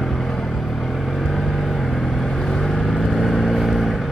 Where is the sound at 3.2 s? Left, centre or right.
Centre.